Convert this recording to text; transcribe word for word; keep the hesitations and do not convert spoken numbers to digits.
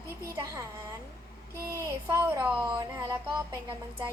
พี่ๆทหารที่เฝ้ารอนะคะแล้วก็เป็นกำลังใจ